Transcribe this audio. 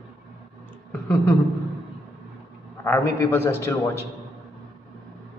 Army peoples are still watching.